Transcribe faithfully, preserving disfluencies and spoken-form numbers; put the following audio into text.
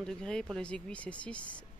Degrés, pour les aiguilles c'est six.